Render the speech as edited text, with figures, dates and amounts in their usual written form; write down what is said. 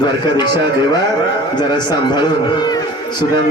द्वारकाधीशा देवा, जरा सांभाळून सुद्धा.